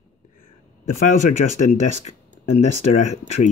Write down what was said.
The files are just in disk in this directory.